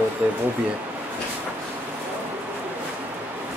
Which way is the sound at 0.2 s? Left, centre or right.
Right.